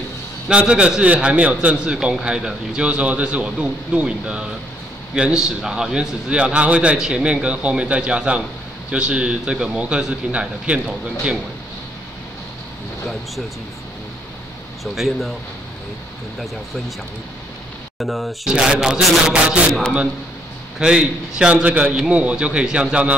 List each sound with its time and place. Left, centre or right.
0.5 s a man's voice: centre
15.0 s speech: centre
17.9 s a man's voice: centre
20.8 s a man's voice: centre